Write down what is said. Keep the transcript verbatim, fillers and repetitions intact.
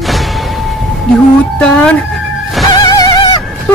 Di hutan.